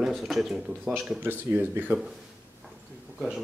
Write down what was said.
С четенето от флашка през USB Hub. Ще ви покажа.